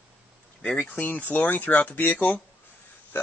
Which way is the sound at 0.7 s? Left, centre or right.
Left.